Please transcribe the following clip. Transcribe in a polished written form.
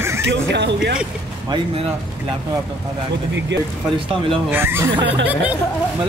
क्यों, क्या हो गया? भाई मेरा लैपटॉप वैपटॉप था बैग में, वो तो भीग गया। एक फरिश्ता मिला हुआ। मतलब।